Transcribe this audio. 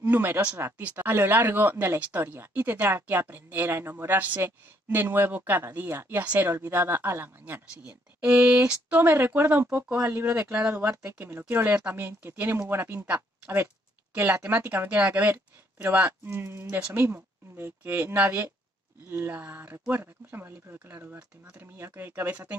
Numerosos artistas a lo largo de la historia y tendrá que aprender a enamorarse de nuevo cada día y a ser olvidada a la mañana siguiente. Esto me recuerda un poco al libro de Clara Duarte, que me lo quiero leer también, que tiene muy buena pinta. A ver, que la temática no tiene nada que ver, pero va de eso mismo, de que nadie la recuerda. ¿Cómo se llama el libro de Clara Duarte? Madre mía, qué cabeza tengo.